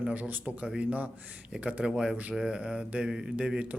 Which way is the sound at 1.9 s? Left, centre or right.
Centre.